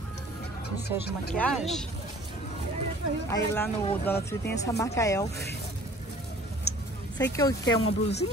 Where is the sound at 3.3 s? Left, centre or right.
Centre.